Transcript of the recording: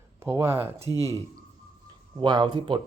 เพราะว่าที่ วาล์วที่ปลด